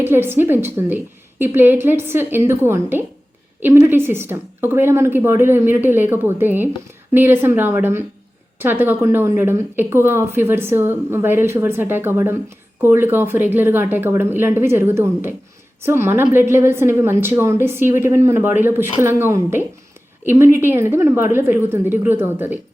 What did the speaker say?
ప్లేట్లెట్స్ని పెంచుతుంది. ఈ ప్లేట్లెట్స్ ఎందుకు అంటే ఇమ్యూనిటీ సిస్టమ్. ఒకవేళ మనకి బాడీలో ఇమ్యూనిటీ లేకపోతే నీరసం రావడం, చేతకాకుండా ఉండడం, ఎక్కువగా fevers, viral fevers attack అవ్వడం, కోల్డ్ కాఫ్ రెగ్యులర్గా అటాక్ అవ్వడం ఇలాంటివి జరుగుతూ ఉంటాయి. సో మన బ్లడ్ లెవెల్స్ అనేవి మంచిగా ఉంటే, సి విటమిన్ మన బాడీలో పుష్కలంగా ఉంటే ఇమ్యూనిటీ అనేది మన బాడీలో పెరుగుతుంది, రిగ్రోత్ అవుతుంది.